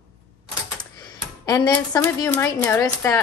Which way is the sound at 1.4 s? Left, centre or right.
Centre.